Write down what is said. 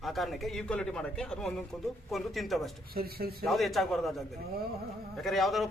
ಆ ಕಾರಣಕ್ಕೆ ಈಕ್ವಾಲಿಟಿ ಮಾಡೋಕ್ಕೆ ಅದು ಒಂದೊಂದು ಕೊಂದು ಕೊಂದು ತಿಂತವೆ ಅಷ್ಟೇ. ಸರಿ ಸರಿ ಸರಿ. ಯಾವ್ದು ಹೆಚ್ಚಾಗಬಾರ್ದು ಆ ಜಾಗದಲ್ಲಿ. ಯಾಕಂದ್ರೆ ಯಾವ್ದಾದ್ರು.